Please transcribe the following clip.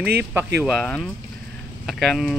Ini Pak Iwan akan